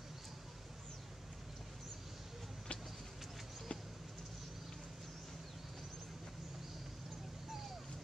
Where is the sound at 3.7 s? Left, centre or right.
Left.